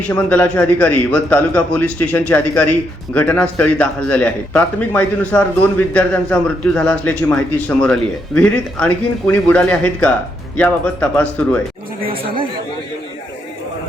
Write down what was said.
अग्निशमन दलाचे अधिकारी व तालुका पोलीस स्टेशनचे अधिकारी घटनास्थळी दाखल झाले आहेत. प्राथमिक माहितीनुसार दोन विद्यार्थ्यांचा मृत्यू झाला असल्याची माहिती समोर आली आहे. विहिरीत आणखीन कुणी बुडाले आहेत का, याबाबत तपास सुरू आहे.